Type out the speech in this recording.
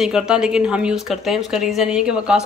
नहीं करता, लेकिन हम यूज़ करते हैं। उसका रीज़न ये है कि वकास।